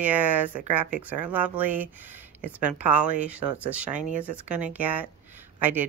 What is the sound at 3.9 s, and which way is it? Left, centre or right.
Speech, right.